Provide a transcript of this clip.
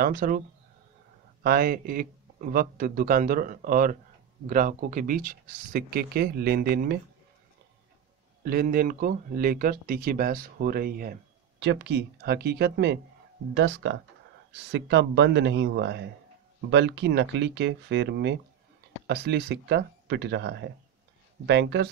स्वरूप आए एक वक्त दुकानदारों और ग्राहकों के बीच सिक्के के लेन देन को लेकर तीखी बहस हो रही है, जबकि हकीकत में 10 का सिक्का बंद नहीं हुआ है, बल्कि नकली के फेर में असली सिक्का पिट रहा है। बैंकर्स।